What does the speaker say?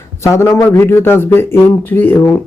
7 নম্বর ভিডিওতে আসবে এন্ট্রি এবং